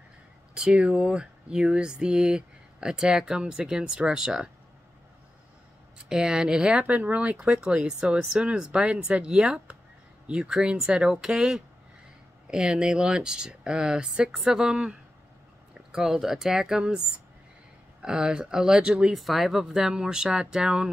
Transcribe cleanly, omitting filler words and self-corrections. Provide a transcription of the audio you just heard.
to use the ATACMS against Russia. And it happened really quickly. So as soon as Biden said, yep, Ukraine said okay. And they launched 6 of them called ATACMS. Allegedly, 5 of them were shot down.